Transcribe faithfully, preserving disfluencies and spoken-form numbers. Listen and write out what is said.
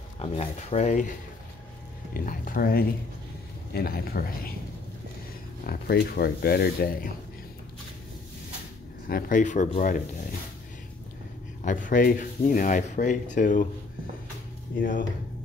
I mean, I pray and I pray and I pray. I pray for a better day. I pray for a brighter day. I pray, you know, I pray to, you know,